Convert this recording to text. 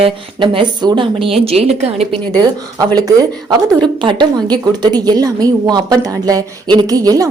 நம்ம சூடாமணியை ஜெயிலுக்கு அனுப்பினது, அவளுக்கு அவதூறு பட்டம் வாங்கி கொடுத்தது எல்லாமே உன் அப்பன் தாண்டல. எனக்கு எல்லா